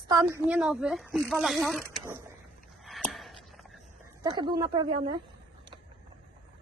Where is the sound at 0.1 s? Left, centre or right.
Centre.